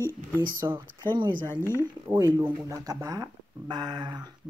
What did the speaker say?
Deux sortes. Crème oyo ezali oyo elongolaka ba.